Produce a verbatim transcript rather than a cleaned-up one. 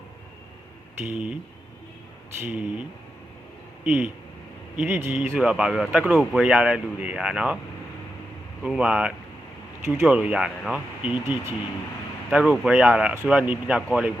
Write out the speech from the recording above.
D G E E D G E ဆိုတာဘာပြောတက္ကသိုလ်ဘွဲ့ရတဲ့လူတွေကနော်ဥပမာကျူးကျော်လို့ရတယ်နော် E D G E တက္ကသိုလ်ဘွဲ့ရတာအစိုးရနည်းပညာကောလိပ်။